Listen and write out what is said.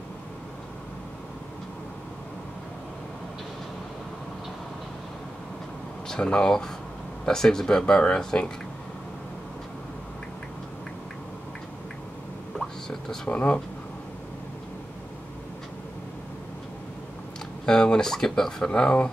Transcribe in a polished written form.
Turn that off. That saves a bit of battery, I think. Set this one up. I'm going to skip that for now.